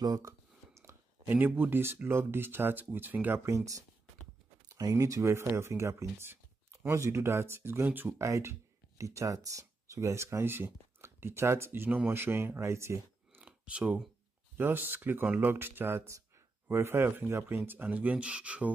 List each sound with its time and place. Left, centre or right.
0.0 s speech: right
0.7 s a sound: right
1.3 s speech: right
3.4 s speech: right
8.2 s speech: right
13.4 s a sound: centre
14.6 s speech: right